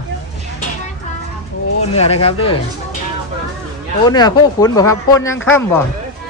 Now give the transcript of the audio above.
โอ้ เนื้อนะครับเด้อ โอ้ เนื้อโคขุนบ่ครับ โพนยางคำบ่